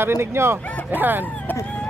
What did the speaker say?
Narinig nyo. Ayan.